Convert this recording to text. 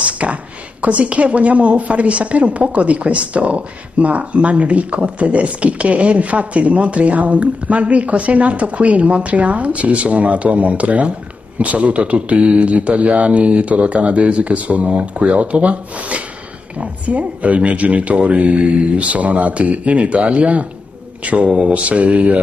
Cosicché vogliamo farvi sapere un poco di questo Manrico Tedeschi, che è infatti di Montreal. Manrico, sei nato qui in Montreal? Sì, sono nato a Montreal. Un saluto a tutti gli italiani italo-canadesi che sono qui a Ottawa. Grazie. I miei genitori sono nati in Italia. Ho sei